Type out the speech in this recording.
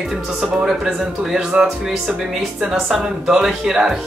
Tym, co sobą reprezentujesz, załatwiłeś sobie miejsce na samym dole hierarchii.